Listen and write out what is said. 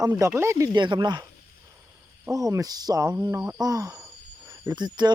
เอามันดอกเล็กนิดเดียวครับเนาะ โอ้โห แม่สาวน้อย อ้อ เราจะเจอ